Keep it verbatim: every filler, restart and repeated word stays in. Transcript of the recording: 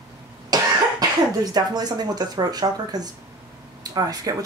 There's definitely something with the throat chakra, because uh, I forget which